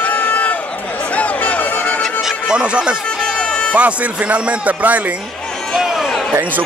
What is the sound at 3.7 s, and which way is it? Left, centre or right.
Speech, right.